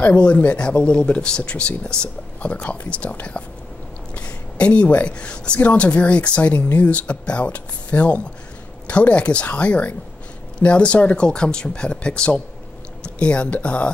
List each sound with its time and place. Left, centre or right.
0.2 s speech: left
6.4 s speech: left